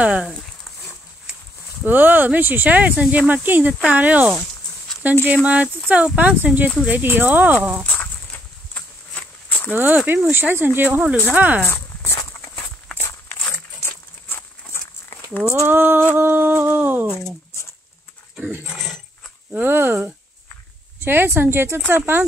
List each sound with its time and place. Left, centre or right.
0.0 s speech: centre
1.9 s speech: right
7.8 s a sound: left
9.7 s speech: right
11.6 s walk: left
13.0 s dog: left
15.6 s speech: right
16.2 s humming: right
19.5 s speech: right